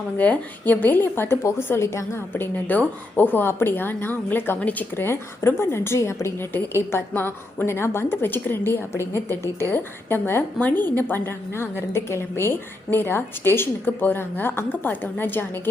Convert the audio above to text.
அவங்க என் வேலையை பார்த்து போக சொல்லிட்டாங்க அப்படின்னதும், ஓஹோ அப்படியா, நான் உங்களை கவனிச்சுக்கிறேன், ரொம்ப நன்றி அப்படின்னுட்டு, ஏ பத்மா உன்னை நான் வந்து வச்சுக்கிறேன்டி அப்படின்னு திட்டிட்டு நம்ம மணி என்ன பண்ணுறாங்கன்னா அங்கேருந்து கிளம்பி நேராக ஸ்டேஷனுக்கு போகிறாங்க. அங்கே பார்த்தோன்னா ஜானகி.